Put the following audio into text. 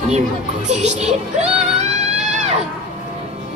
任務を完遂した。